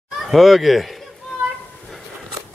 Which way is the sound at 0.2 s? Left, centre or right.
Centre.